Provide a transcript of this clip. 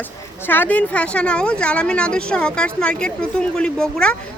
স্বাধীন fashion house, আলামিন আদর্শ হকার্স মার্কেট, প্রথম গলি, বগুড়া।